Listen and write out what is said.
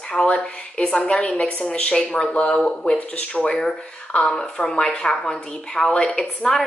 Palette is I'm going to be mixing the shade Merlot with Destroyer from my Kat Von D palette. It's not